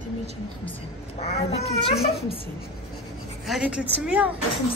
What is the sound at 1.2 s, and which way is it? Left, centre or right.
Speech, centre.